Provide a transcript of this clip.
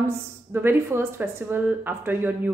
The very first festival after your new